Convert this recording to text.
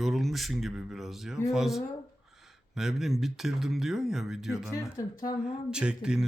Yorulmuşsun gibi biraz ya. Yo, Fazla ne bileyim bitirdim diyorsun ya videoda. Bitirdim tamam. Çektiğini.